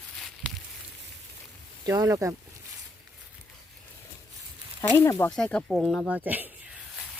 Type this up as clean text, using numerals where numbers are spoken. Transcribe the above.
จอแล้วกับ ไผน่ะบอกใส่กระโปรงเนาะเบาใจ